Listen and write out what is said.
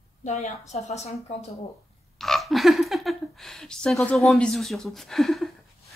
De rien, ça fera 50 euros. 50 euros en bisous surtout.